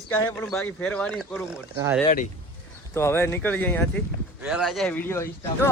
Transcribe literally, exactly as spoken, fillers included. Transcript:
પણ બાકી ફેરવાની કરું મોટ. હા, રેડી. તો હવે નીકળીએ અહીંયાથી. વેલા જાય વિડીયો. તો.